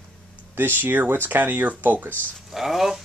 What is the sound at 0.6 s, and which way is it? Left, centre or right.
Speech, right.